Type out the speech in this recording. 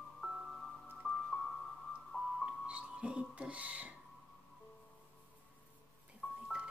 As direitas. Devo deitar.